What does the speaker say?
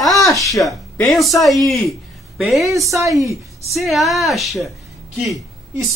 Acha? Pensa aí, pensa aí. Você acha que